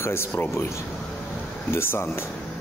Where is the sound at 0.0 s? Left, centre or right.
Left.